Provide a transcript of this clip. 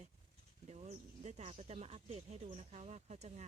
เดี๋ยวจ๊ะจ๋าก็จะมาอัปเดตให้ดูนะคะ ว่าเขาจะงาม